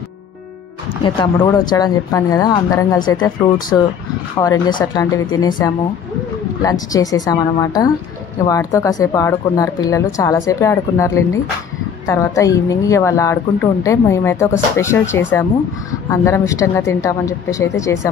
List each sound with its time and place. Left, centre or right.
1.0 s speech: centre
6.6 s speech: centre